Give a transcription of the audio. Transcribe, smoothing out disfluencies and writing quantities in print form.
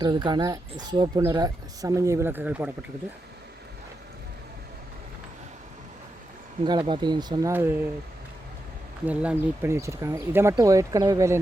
அதுக்கான சிவப்பு நிற சமிஞ்சை விளக்குகள் போடப்பட்டிருக்குது. இங்கால பார்த்தீங்கன்னு சொன்னால் இதெல்லாம் நீட் பண்ணி வச்சுருக்காங்க. இதை மட்டும் ஏற்கனவே வேலை.